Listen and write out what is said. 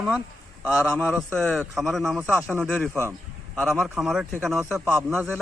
আর আমার হচ্ছে খামারের নাম হচ্ছে আশানু ডেয়ারি ফার্ম। আর আমার খামারের ঠিকানা হচ্ছে পাবনা জেলা।